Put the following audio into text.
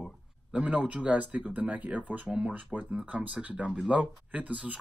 Let me know what you guys think of the Nike Air Force One Motorsports in the comment section down below. Hit the subscribe.